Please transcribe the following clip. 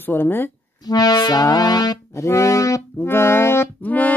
स्वर में सा रे ग म।